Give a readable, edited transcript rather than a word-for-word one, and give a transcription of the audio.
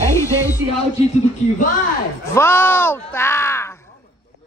RD esse round, tudo que vai! Volta!